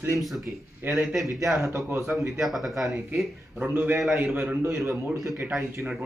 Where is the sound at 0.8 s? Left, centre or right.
Right.